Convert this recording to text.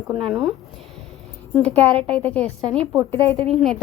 అనుకున్నాను. ఇంకా క్యారెట్ అయితే చేస్తాను. ఈ పొట్టిదైతే దీనికి నిద్ర.